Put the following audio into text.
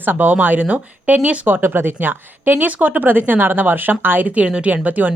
സംഭവമായിരുന്നു tennis court പ്രതിജ്ഞ. Tennis court പ്രതിജ്ഞ നടന്ന വർഷം 1789.